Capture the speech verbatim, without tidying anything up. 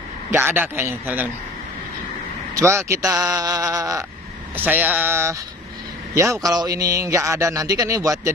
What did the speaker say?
Nggak ada kayaknya teman-teman. Coba kita, saya ya kalau ini nggak ada nanti kan ini buat jadi.